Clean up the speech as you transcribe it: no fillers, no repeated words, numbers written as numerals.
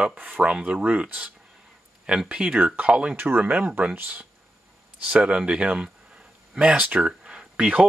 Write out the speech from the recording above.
Up from the roots. And Peter, calling to remembrance, said unto him, Master, behold,